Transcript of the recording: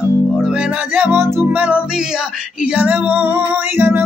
Por vena llevo tus melodías y ya le voy ganando.